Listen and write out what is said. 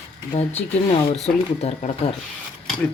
பஜ்ஜிக்குன்னு அவர் சொல்லி கொடுத்தாரு கடைக்காரர்.